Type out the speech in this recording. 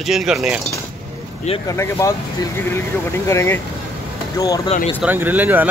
Change करने हैं। ये करने के बाद स्टील की ग्रिल की जो कटिंग करेंगे, जो और बनानी इस तरह ग्रिलें जो है ना।